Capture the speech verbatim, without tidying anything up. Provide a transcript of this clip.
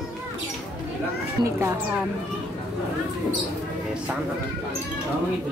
Nikahan.